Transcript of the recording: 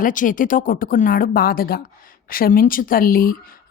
చేతితో కొట్టుకున్నాడు బాధగా. క్షమించు తల్లి.